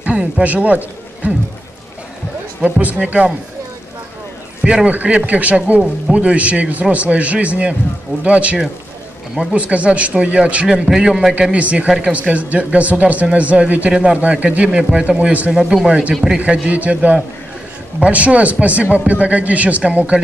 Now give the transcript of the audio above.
Пожелать выпускникам первых крепких шагов в будущей взрослой жизни, удачи. Могу сказать, что я член приемной комиссии Харьковской государственной зооветеринарной академии, поэтому, если надумаете, приходите, да. Большое спасибо педагогическому коллективу.